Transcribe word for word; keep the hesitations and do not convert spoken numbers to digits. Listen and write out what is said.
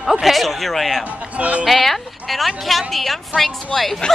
Okay. And so here I am. And? And I'm Kathy. I'm Frank's wife.